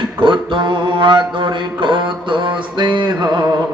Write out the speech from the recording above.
কত আদর কত স্নেহ।